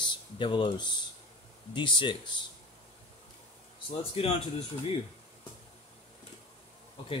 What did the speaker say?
Develos D6. So let's get on to this review. Okay,